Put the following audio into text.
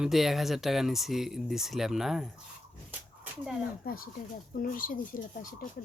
আমি তো 1000 টাকা নিছি, দিছিলাম না? 500 টাকা, 1500 দিছিল, 500 টাকা।